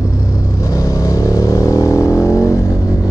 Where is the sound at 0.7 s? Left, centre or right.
Left.